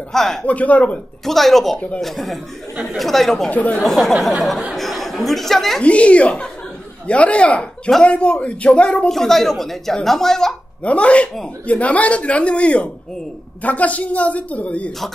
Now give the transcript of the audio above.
はい。お前巨大ロボやって。巨大ロボ。巨大ロボ。巨大ロボ。巨大ロボ。無理じゃね？いいよ、やれや。巨大ロボって。巨大ロボね。じゃあ名前は？名前？うん。いや、名前なんて何でもいいよ。うん。タカシンガー Z とかでいいよ。タ